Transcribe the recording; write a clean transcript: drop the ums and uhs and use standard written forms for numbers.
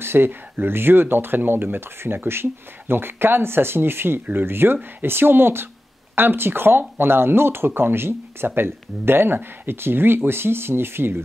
C'est le lieu d'entraînement de Maître Funakoshi. Donc Kan, ça signifie le lieu. Et si on monte un petit cran, on a un autre kanji qui s'appelle Den et qui lui aussi signifie le